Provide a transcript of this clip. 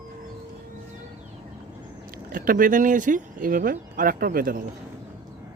একটা বেঁধে নিয়েছি এইভাবে, আর একটাও বেঁধে নেবো।